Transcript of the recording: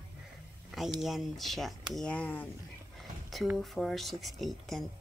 Ayan siya. Ayan. 2, 4, 6, 8, 10.